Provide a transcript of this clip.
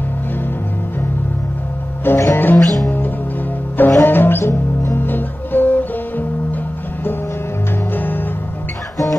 (no speech)